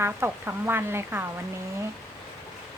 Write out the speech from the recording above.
ตกทั้งวันเลยค่ะวันนี้